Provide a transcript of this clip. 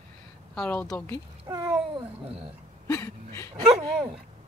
Hello, doggy.